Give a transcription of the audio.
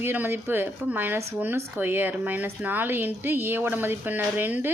பியோட மதிப்பு இப்போ -1 ஸ்கொயர், -4 இன்ட்டு ஏவோட மதிப்பு என்ன? ரெண்டு.